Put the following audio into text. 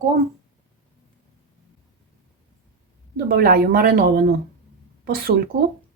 Добавляю мариновану пасульку.